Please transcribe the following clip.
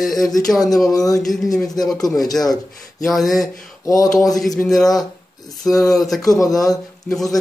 Evdeki anne babanın gelir limitine bakılmayacak. Yani 16-18 bin lira sınırına takılmadan nüfusa.